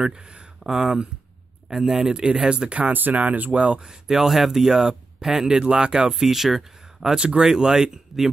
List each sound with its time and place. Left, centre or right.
0.1 s speech: right
2.1 s speech: right
2.9 s speech: right
3.2 s speech: right
3.5 s speech: right
3.9 s speech: centre
5.5 s speech: right
6.1 s speech: centre
7.2 s speech: right
7.4 s speech: right